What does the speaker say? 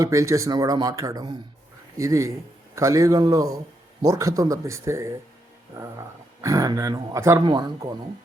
పేల్చేసినా కూడా మాట్లాడడం, ఇది కలియుగంలో మూర్ఖత్వం తప్పిస్తే నేను అధర్మం అని అనుకోను.